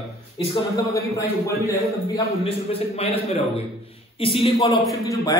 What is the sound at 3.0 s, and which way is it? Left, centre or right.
A man's voice, left.